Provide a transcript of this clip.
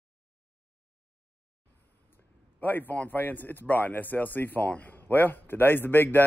Hey, farm fans, it's Brian, SLC Farm. Well, today's the big day.